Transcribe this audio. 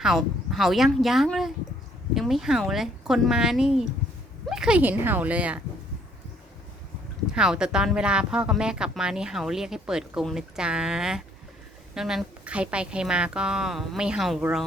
เห่าเห่ายังยังเลย ยังไม่เห่าเลย คนมานี่ ไม่เคยเห็นเห่าเลยอะ เห่าแต่ตอนเวลาพ่อกับแม่กลับมานี่เห่าเรียกให้เปิดกรงนะจ๊ะ นอกนั้นใครไปใครมาก็ไม่เห่าหรอก